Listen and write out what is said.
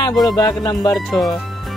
बुड़बक नंबर 6।